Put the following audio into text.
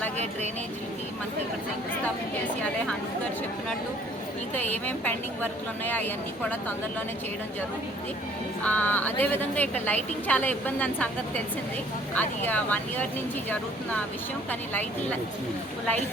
అలాగే డ్రైనేజీలకి మనకి ఇక్కడ శంకుస్థాపన చేసి, అలాగే హను గారు చెప్పినట్టు ఇంకా ఏమేం పెండింగ్ వర్క్లు ఉన్నాయో అవన్నీ కూడా తొందరలోనే చేయడం జరుగుతుంది. అదేవిధంగా ఇక్కడ లైటింగ్ చాలా ఇబ్బంది అని సంగతి తెలిసింది. అది 1 ఇయర్ నుంచి జరుగుతున్న విషయం. కానీ లైట్